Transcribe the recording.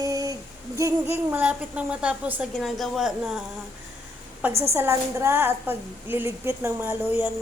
Gingging malapit nang matapos sa ginagawa na pagsasalandra at pagliligpit ng mga luyan.